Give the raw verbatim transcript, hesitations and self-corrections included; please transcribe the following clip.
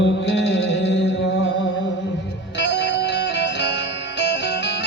કે દ્વાર.